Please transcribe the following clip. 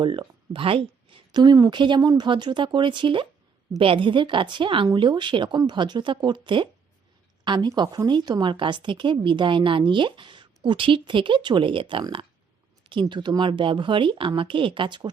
বলল, ভাই, তুমি মুখে যেমন ভদ্রতা করেছিলে, ব্যাধেদের কাছে আঙুলেও সেরকম ভদ্রতা করতে আমি কখনোই তোমার কাছ থেকে বিদায় না নিয়ে কুঠির থেকে চলে যেতাম না, কিন্তু তোমার ব্যবহারই আমাকে এ কাজ করতে।